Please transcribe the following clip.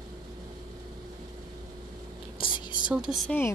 See, it's still the same.